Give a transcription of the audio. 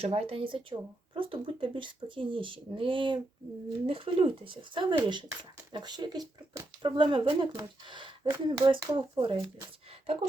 Переживайте ні за чого. Просто будьте більш спокійніші, не хвилюйтеся, все вирішиться. Якщо якісь проблеми виникнуть, ви з ними обов'язково впораєтесь. Також.